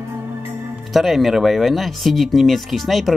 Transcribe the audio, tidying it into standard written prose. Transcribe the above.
Вторая мировая война. Сидит немецкий снайпер.